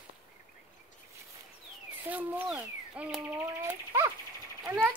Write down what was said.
Two more. Any more eggs? Ah, another.